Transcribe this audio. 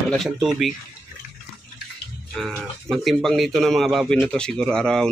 Wala siyang tubig. Magtimbang nito ng mga baboy na to siguro around.